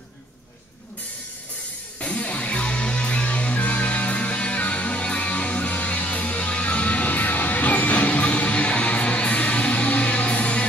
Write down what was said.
(no speech)